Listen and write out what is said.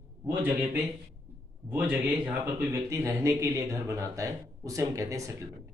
वो जगह जहां पर कोई व्यक्ति रहने के लिए घर बनाता है उसे हम कहते हैं सेटलमेंट।